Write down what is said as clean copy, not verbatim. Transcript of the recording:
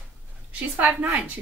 She's 5'9". She